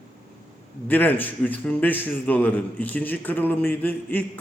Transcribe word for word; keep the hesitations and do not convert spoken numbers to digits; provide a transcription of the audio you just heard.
Direnç üç bin beş yüz doların ikinci kırılımıydı. İlk